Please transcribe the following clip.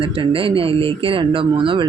വന്നിട്ടുണ്ട്. ഇനി അതിലേക്ക് രണ്ടോ മൂന്നോ.